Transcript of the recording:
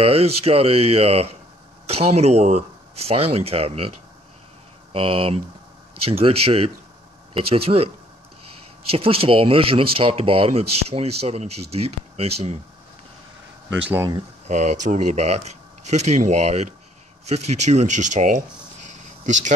Guys, got a Commodore filing cabinet. It's in great shape. Let's go through it. So first of all, measurements top to bottom. It's 27 inches deep, nice long throw to the back, 15 wide, 52 inches tall. This